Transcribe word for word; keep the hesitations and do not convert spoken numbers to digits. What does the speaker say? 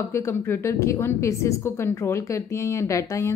आपके कंप्यूटर की उन पीसेस को कंट्रोल करती हैं या डाटा या।